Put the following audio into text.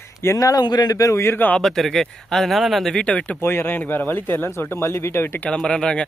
என்னால் உங்கள் ரெண்டு பேரும் உயிருக்கும் ஆபத்து இருக்குது, அதனால நான் அந்த வீட்டை விட்டு போயிடுறேன், எனக்கு வேறு வழி தெரியலன்னு சொல்லிட்டு மல்லி வீட்டை விட்டு கிளம்புறேன்றாங்க.